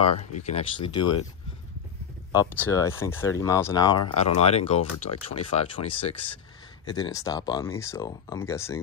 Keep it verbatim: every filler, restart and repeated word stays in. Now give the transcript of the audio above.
You can actually do it up to, I think, thirty miles an hour. I don't know. I didn't go over to like twenty-five, twenty-six. It didn't stop on me, so I'm guessing.